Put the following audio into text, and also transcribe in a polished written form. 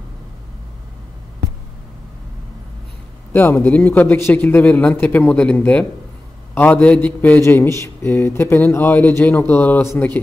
Devam edelim. Yukarıdaki şekilde verilen tepe modelinde AD dik BC'ymiş. Tepenin A ile C noktaları arasındaki